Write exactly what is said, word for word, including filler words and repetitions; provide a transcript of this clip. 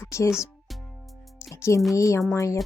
Bu kez gemiyi yaman.